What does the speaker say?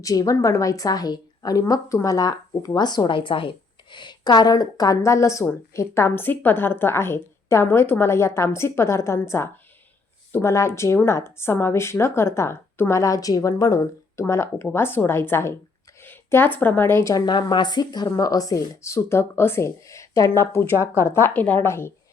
जेवण बनवायचं आहे आणि मग तुम्हाला उपवास सोडायचा आहे. कारण कांदा लसूण हे तामसिक पदार्थ आहेत, त्यामुळे तुम्हाला या तामसिक पदार्थांचा तुम्हाला जेवणात समावेश न करता तुम्हाला जेवण बनवून तुम्हाला उपवास सोडायचा आहे. त्याचप्रमाणे ज्यांना मासिक धर्म असेल, सुतक असेल, त्यांना पूजा करता येणार नाही.